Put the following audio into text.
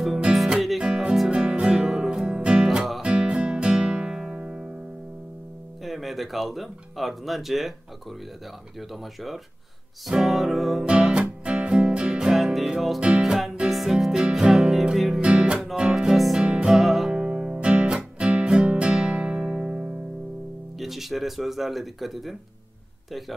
Üstelik hatırlıyorum da. E, M'de kaldım. Ardından C akoruyla devam ediyor. Do majör. Sorma. Tükendi yol tükendi, sık dikenli bir gülün ortasında. Geçişlere sözlerle dikkat edin. Tekrar.